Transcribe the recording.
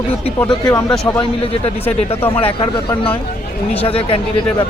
পরবর্তী পদক্ষেপ আমরা সবাই মিলে যেটা ডিসাইড, এটা তো আমার একার ব্যাপার নয়, 19,000 ক্যান্ডিডেটের ব্যাপার।